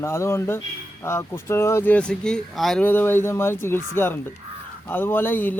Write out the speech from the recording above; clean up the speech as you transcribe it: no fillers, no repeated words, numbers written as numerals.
അതുകൊണ്ട് കുഷ്ഠരോഗ ചികിത്സയ്ക്ക് ആയുർവേദ വൈദ്യന്മാർ ചികിത്സിക്കാറുണ്ട്. അതുപോലെ ഈ.